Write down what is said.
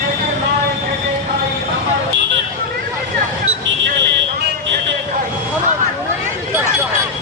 নয় খেটে খাই আমার।